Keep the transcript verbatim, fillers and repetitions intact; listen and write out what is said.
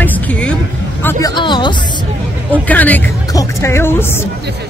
Ice cube up your arse. Organic cocktails.